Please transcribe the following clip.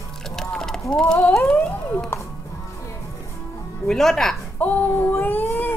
โอ้ย อุ้ยรสอ่ะ โอ้ย